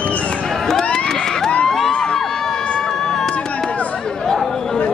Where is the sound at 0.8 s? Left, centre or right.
Centre.